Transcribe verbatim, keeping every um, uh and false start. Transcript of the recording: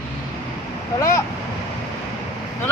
โตโร่